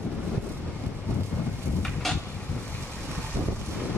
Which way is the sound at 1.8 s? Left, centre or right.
Centre.